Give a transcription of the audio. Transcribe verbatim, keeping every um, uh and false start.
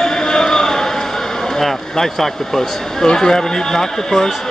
Yeah, nice octopus. Those who haven't eaten octopus,